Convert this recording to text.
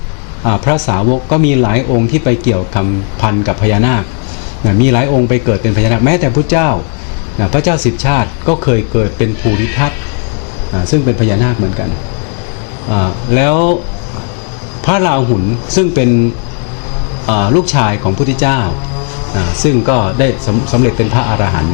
พระสาวกก็มีหลายองค์ที่ไปเกี่ยวพันกับพญานาค นะมีหลายองค์ไปเกิดเป็นพญานาคแม้แต่พระเจ้า นะพระเจ้าสิบชาติก็เคยเกิดเป็นภูริทัต ซึ่งเป็นพญานาคเหมือนกัน แล้ว พระราหุลซึ่งเป็น ลูกชายของพระพุทธเจ้า ซึ่งก็ได้สำเร็จเป็นพระอรหันต์